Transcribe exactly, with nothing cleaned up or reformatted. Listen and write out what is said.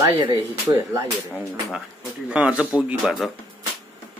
La yere hi kwe la yere. Ha, tsü poki ba tsü.